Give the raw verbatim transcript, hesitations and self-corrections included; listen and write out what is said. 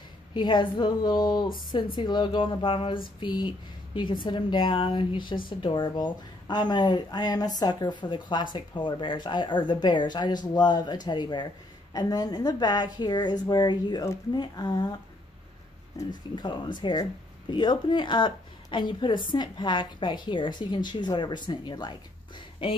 He has the little Scentsy logo on the bottom of his feet. You can sit him down, and he's just adorable. I'm a I am a sucker for the classic polar bears. I or the bears. I just love a teddy bear. And then in the back here is where you open it up. I'm just getting caught on his hair. But you open it up and you put a scent pack back here so you can choose whatever scent you'd like. And